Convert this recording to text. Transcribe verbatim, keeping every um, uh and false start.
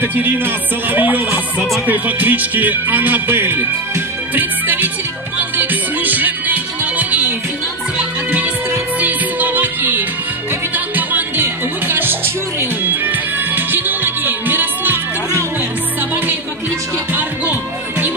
Екатерина Соловьева с собакой по кличке Аннабель. Представитель команды служебной кинологии финансовой администрации Словакии, капитан команды Лукаш Чурил. Кинологи Мирослав Трауэр с собакой по кличке Арго и